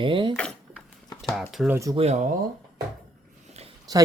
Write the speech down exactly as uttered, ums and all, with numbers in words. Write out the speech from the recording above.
자, 둘러주고요. 자,